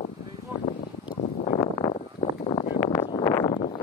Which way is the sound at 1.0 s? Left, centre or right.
Left.